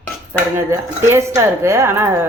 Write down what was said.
பாருங்க, இது டேஸ்ட்டாக இருக்குது. ஆனால்